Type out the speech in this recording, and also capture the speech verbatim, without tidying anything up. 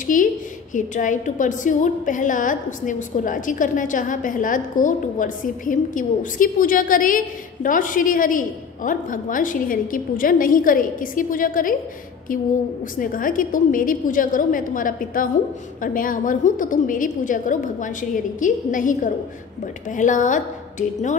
की। He try to persuade Prahlad, उसने उसको राजी करना चाहा प्रहलाद को, to worship him, कि वो उसकी पूजा करे, not Shri Hari, और भगवान श्री हरि की पूजा नहीं करे। किसकी पूजा करे? कि वो उसने कहा कि तुम मेरी पूजा करो, मैं तुम्हारा पिता हूँ और मैं अमर हूँ, तो तुम मेरी पूजा करो, भगवान श्री हरि की नहीं करो। But Prahlad did not.